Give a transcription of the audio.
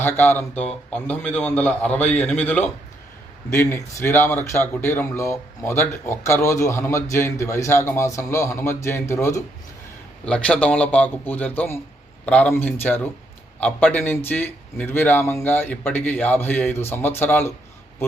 సహకారంతో 1968లో దీన్ని శ్రీరామరక్షా కుటీరంలో మొదటి ఒక్కరోజు హనుమత్ జయంతి, వైశాఖ మాసంలో హనుమత్ జయంతి రోజు లక్ష తమలపాకు పూజతో ప్రారంభించారు. అప్పటి నుంచి నిర్విరామంగా ఇప్పటికి 55 సంవత్సరాలు.